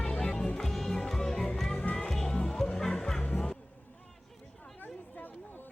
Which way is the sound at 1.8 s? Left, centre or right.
Left.